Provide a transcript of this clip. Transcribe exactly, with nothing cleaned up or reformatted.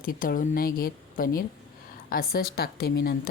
ती तळून नाही घेत पनीर, असंच टाकते मी नंतर.